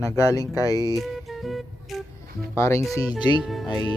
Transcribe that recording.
Na galing kay paring CJ ay.